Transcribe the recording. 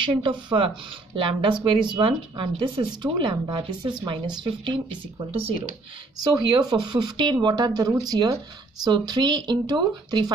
Of lambda square is 1 and this is 2 lambda, this is minus 15 is equal to 0. So here for 15, what are the roots here? So 3 into 3.